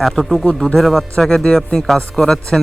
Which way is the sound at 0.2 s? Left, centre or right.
Left.